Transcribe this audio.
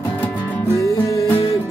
(no speech)